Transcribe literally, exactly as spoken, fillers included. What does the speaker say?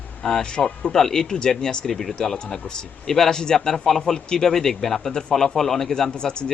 Short total A to Z নিয়ে আজকের এই ভিডিওতে আলোচনা করছি। এবার আসি যে আপনারা ফলাফল কিভাবে দেখবেন। আপনাদের ফলাফল অনেকে জানতে চাচ্ছেন যে।